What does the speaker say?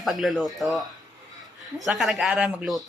Pagluluto. Saan ka nag-aral magluto?